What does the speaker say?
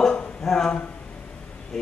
Thấy không?